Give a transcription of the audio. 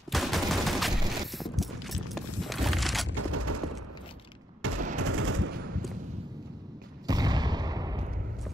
(no speech)